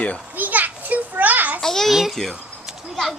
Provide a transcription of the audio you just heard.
You. We got two for us. I give you. Thank you. We got.